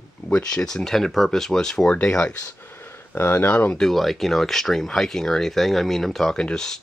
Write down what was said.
which its intended purpose was for day hikes. Now I don't do like, you know, extreme hiking or anything. I mean, I'm talking just